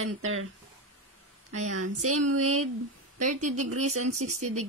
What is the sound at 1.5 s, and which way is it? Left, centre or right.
A woman's voice, right.